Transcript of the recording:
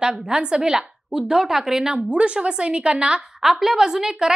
आता विधानसभेला उद्धव ठाकरेंना मूळ शिवसैनिकांना आपल्या बाजूने.